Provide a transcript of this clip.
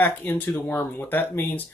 Back into the worm. And what that means